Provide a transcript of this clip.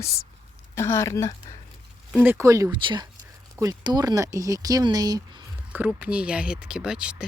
Гарна, не колюча, культурна, і які в неї крупні ягідки, бачите?